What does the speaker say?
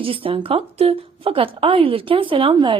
Meclisten kalktı fakat ayrılırken selam vermedi.